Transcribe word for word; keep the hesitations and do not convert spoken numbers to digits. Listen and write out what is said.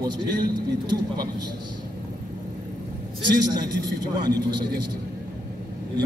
Was built with two purposes. Since nineteen fifty-one, it was suggested.